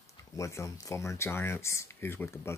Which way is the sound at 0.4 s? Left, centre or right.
Left.